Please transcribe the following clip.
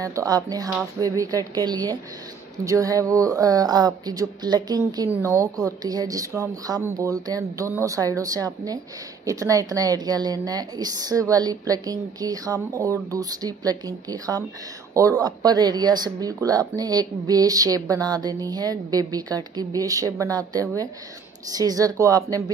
तो आपने half baby cut के लिए जो है वो आपकी जो प्लकिंग की नोक होती है जिसको हम खम बोलते हैं, दोनों साइडों से आपने इतना इतना एरिया लेना है। इस वाली प्लकिंग की खम और दूसरी प्लकिंग की खम और अपर एरिया से बिल्कुल आपने एक बेस शेप बना देनी है। बेबी कट की बेस शेप बनाते हुए सीज़र को आपने।